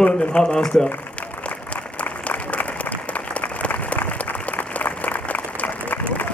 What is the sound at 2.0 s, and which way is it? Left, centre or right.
Applause, left.